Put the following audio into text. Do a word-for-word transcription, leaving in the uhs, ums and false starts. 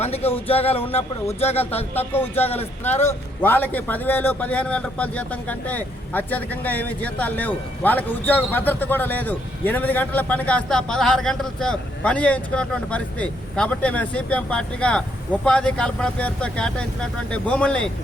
మందికి ఉద్యోగాలు ఉన్నప్పుడు ఉద్యోగాలు త- తక్కువ ఉద్యోగాలు ఇస్తున్నారు. వాళ్ళకి పదివేలు పదిహేను వేల రూపాయల జీతం కంటే అత్యధికంగా ఏమీ జీతాలు లేవు. వాళ్ళకి ఉద్యోగ భద్రత కూడా లేదు. ఎనిమిది గంటల పని కాస్త పదహారు గంటలు చ- పని చేయించుకున్నటువంటి పరిస్థితి. కాబట్టి మేము సిపిఎం పార్టీగా ఉపాధి కల్పన పేరుతో కేటాయించినటువంటి భూముల్ని.